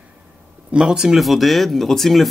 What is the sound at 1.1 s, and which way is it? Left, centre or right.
Speech, centre.